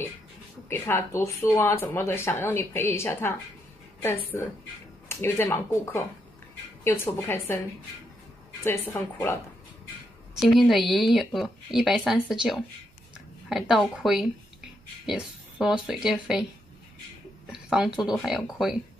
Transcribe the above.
给他读书啊，怎么的，想让你陪一下他，但是又在忙顾客，又抽不开身，这也是很苦恼的。今天的营业额139，还倒亏，别说水电费，房租都还要亏。